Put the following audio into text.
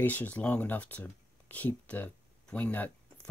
Spacers long enough to keep the wingnut.